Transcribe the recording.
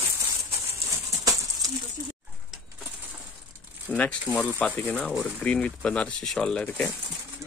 Next model பார்த்தீங்கன்னா ஒரு green with Banarasi ஷாலில் இருக்கு.